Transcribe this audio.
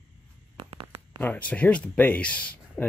All right, so here's the base.